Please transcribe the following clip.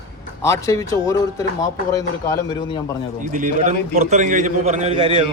ആക്ഷേപിച്ച ഓരോരുത്തരും മാപ്പ് പറയുന്ന ഒരു കാലം വരുമെന്ന് ഞാൻ പറഞ്ഞത്. ഈ ദിലീപേട്ടൻ പുറത്തിറങ്ങി കഴിഞ്ഞപ്പോൾ പറഞ്ഞ ഒരു കാര്യമായിരുന്നു.